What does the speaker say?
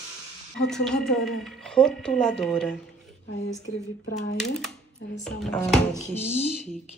Rotuladora. Rotuladora. Aí eu escrevi praia. Era essa Ai, que chique.